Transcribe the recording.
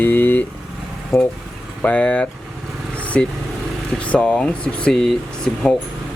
4 6 8 10 12 14 16